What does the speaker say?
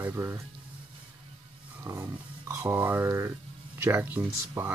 Car jacking spot.